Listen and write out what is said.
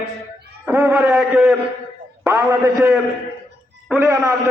ফুলবাড়িয়াকে বাংলাদেশে তুলে আনার।